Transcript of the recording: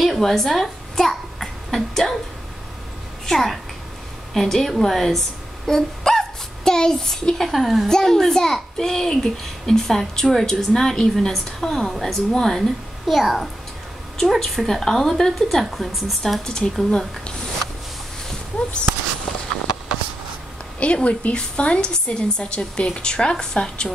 It was a duck. A dump truck. And it was the duck does. Yeah, it was big. In fact, George was not even as tall as one. Yeah. George forgot all about the ducklings and stopped to take a look. Whoops. It would be fun to sit in such a big truck, thought George.